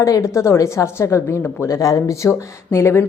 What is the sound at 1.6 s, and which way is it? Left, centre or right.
Speech, left.